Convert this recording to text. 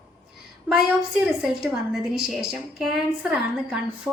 Biopsy result വന്നതിന് ശേഷം cancer ആണെന്ന് കൺഫേം.